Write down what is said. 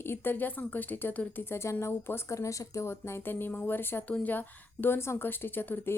इतर ज्या संकष्टी चतुर्थीचा ज्यांना उपवास करणं शक्य होत नाही त्यांनी मग वर्षातून ज्या 2 संकष्टी चतुर्थी.